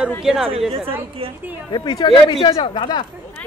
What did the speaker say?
रुकिए ना विजय सर। ये पीछे हो जाओ, पीछे हो जाओ दादा।